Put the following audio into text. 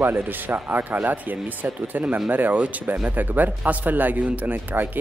ባለድርሻ አካላት የሚሰጡትን መመሪያዎች በመተግበር አስፈላጊውን ጥንቃቄ